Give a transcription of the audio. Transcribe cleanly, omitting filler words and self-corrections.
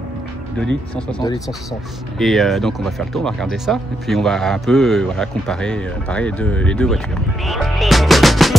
2 litres 160. 2 litres 160. Et donc on va faire le tour, on va regarder ça. Et puis on va un peu voilà, comparer les deux voitures.